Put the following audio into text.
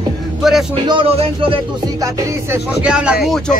Tú eres un loro dentro de tus cicatrices, porque hablas mucho.